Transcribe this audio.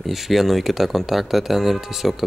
Iš vieno į kitą kontaktą ten ir tiesiog.